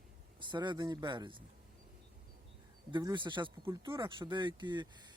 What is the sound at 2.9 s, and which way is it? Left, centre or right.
Speech, centre.